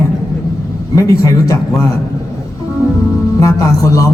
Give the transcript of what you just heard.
ไม่มีใครรู้จักว่า หน้าตาคนร้อง